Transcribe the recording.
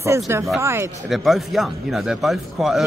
This is the fight. They're both young, you know, they're both quite early.